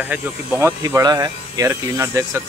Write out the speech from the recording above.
है, जो कि बहुत ही बड़ा है। एयर क्लीनर देख सकते।